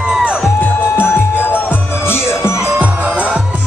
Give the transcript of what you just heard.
Yeah.